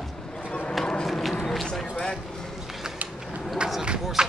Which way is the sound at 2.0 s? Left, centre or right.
Centre.